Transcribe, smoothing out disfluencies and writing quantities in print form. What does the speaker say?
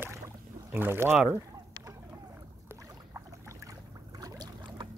in the water.